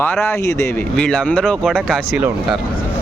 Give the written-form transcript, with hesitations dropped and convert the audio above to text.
వారాహిదేవి, వీళ్ళందరూ కూడా కాశీలో ఉంటారు.